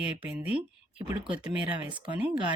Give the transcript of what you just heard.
అయిపోయింది. ఇప్పుడు కొత్తిమీర వేసుకొని.